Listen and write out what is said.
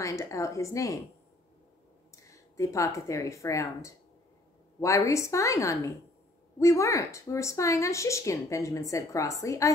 Find out his name. The apothecary frowned. Why were you spying on me? We weren't. We were spying on Shishkin, Benjamin said crossly. I